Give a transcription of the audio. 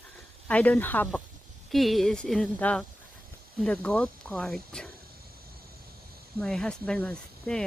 I don't have a keys in the golf cart. My husband was there.